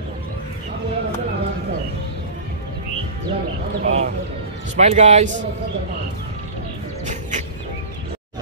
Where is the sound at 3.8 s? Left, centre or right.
Right.